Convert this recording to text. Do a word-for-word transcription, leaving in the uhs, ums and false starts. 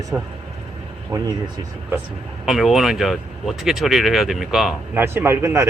원인이 될 수 있을 것 같습니다. 그럼 요거는 이제 어떻게 처리를 해야 됩니까? 날씨 맑은 날에.